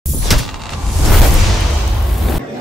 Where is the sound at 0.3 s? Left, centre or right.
Centre.